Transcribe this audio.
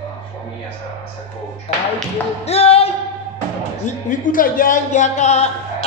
For me as a coach. O ikutlwa jang jaaka?